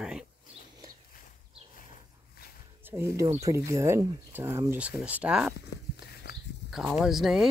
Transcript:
Right. So he's doing pretty good. So I'm just going to stop, call his name.